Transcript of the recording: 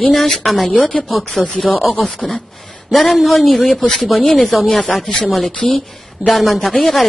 عملیات پاکسازی را آغاز کند. در همین حال نیروی پشتیبانی نظامی از ارتش مالکی در منطقه.